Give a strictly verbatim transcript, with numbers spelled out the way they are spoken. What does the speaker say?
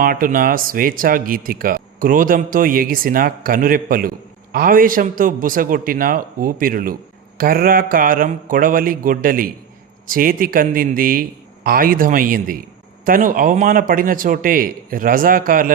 మాటున స్వేచ్ఛా గీతిక, క్రోధంతో ఎగిసిన కనురెప్పలు, ఆవేశంతో బుసగొట్టిన ఊపిరులు, కర్రా కారం కొడవలి గొడ్డలి చేతికందింది ఆయుధమయ్యింది. తను అవమానపడిన చోటే రజాకార్ల.